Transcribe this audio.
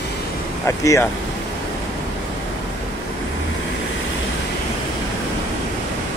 Aqui, ó.